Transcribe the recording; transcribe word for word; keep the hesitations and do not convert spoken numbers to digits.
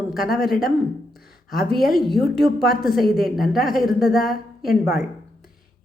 கணவரிடம், அவியல் YouTube பார்த்து செய்தேன், நன்றாக இருந்ததா என்பாள்.